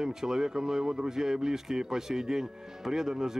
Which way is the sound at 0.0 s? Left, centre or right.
Centre.